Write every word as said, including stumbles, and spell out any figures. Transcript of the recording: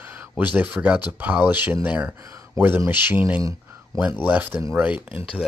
was they forgot to polish in there where the machining went left and right into that.